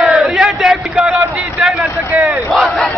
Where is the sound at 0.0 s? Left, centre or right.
Centre.